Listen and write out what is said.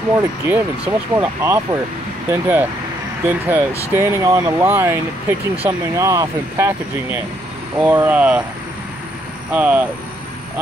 More to give and so much more to offer than to standing on a line, picking something off and packaging it, or